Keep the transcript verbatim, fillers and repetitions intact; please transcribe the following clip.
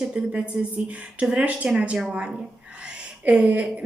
tych decyzji, czy wreszcie na działanie.